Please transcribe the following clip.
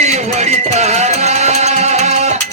ಹೊಡಿತಾರ.